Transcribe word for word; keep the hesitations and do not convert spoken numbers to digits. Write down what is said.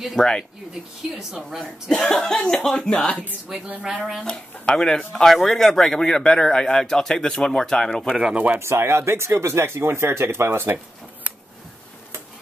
You're the, Right. You're the cutest little runner, too. No, I'm not. You're just wiggling right around there. I'm gonna. All right, we're gonna go to break. I'm gonna get a better. I, I, I'll tape this one more time and I'll put it on the website. Uh, Big Scoop is next. You can win fair tickets by listening.